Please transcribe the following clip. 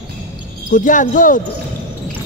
Good yan, good.